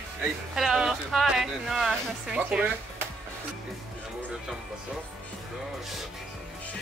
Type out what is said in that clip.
Hello, hi, Nora, nice to meet you. מה קורה? אמור להיות שם בסוף. לא.